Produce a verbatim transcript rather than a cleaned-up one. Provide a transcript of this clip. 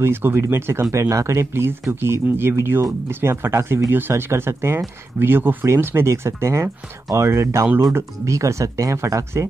इसको विडमेट से कंपेयर ना करें प्लीज़, क्योंकि ये वीडियो, इसमें आप फटाक से वीडियो सर्च कर सकते हैं, वीडियो को फ्रेम्स में देख सकते हैं और डाउनलोड भी कर सकते हैं फटाक से।